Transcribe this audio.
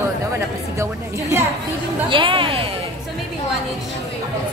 Diba, napasigaw na eh. Yeah, bibimbap. Yeah! So maybe one each.